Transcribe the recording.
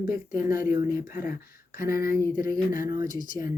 300데나리온에 팔아 가난한 이들에게 나누어 주지 않.